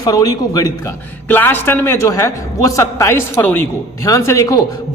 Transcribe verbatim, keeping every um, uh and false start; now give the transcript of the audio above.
फरवरी को गणित का। क्लास टेन में जो है वो सत्ताईस फरवरी को, ध्यान से देखो।